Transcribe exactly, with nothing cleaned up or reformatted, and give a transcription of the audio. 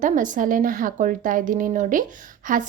ಮಸಾಲೆನ ಹಾಕ್ಕೊಳ್ತಾ ಇದ್ದೀನಿ ನೋಡಿ. ಹಸಿ.